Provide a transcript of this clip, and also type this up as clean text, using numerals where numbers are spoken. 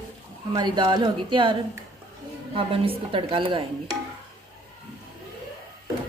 हमारी दाल होगी तैयार। अब हम इसको तड़का लगाएंगे।